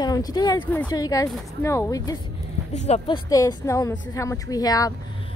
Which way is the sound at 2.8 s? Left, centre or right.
Left.